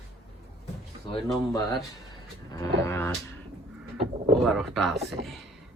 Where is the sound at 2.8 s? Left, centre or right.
Centre.